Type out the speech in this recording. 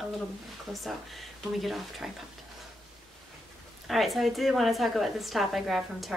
A little bit more close up when we get off tripod. Alright, so I did want to talk about this top I grabbed from